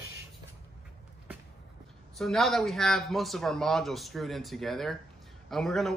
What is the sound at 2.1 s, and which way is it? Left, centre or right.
A man's voice, centre.